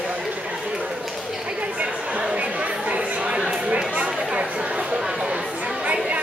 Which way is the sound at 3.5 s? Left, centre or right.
Right.